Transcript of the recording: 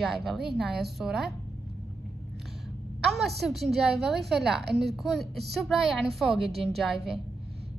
Gingivally هنا الصورة. اما ال subgingivally فلا، انه تكون ال supra يعني فوق ال gingiva.